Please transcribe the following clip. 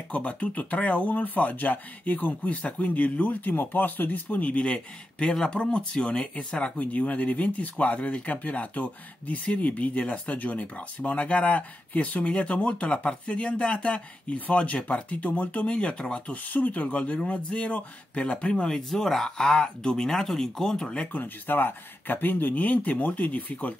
Ha battuto 3-1 il Foggia e conquista quindi l'ultimo posto disponibile per la promozione e sarà quindi una delle 20 squadre del campionato di Serie B della stagione prossima. Una gara che è somigliato molto alla partita di andata, il Foggia è partito molto meglio, ha trovato subito il gol dell'1-0, per la prima mezz'ora ha dominato l'incontro, Lecco non ci stava capendo niente, molto in difficoltà.